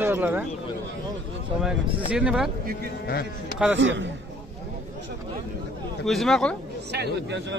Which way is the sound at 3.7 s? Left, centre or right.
Right.